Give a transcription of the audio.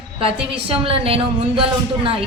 ప్రతి విషయంలో నేను ముందర ఉంటున్నా.